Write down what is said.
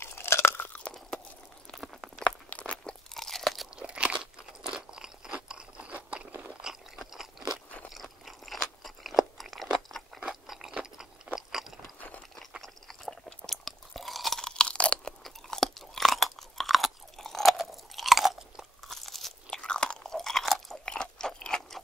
(no speech)